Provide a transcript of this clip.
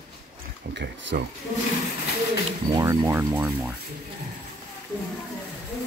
Okay, so more and more and more and more.